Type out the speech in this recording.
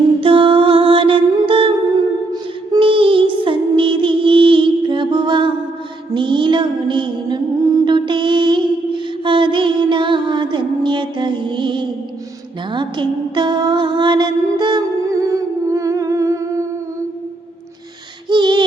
ఎంతో ఆనందం నీ సన్నిధి ప్రభువా, నీలో నేనుండుటే అదే నా ధన్యతయే, నాకెంతో ఆనందం.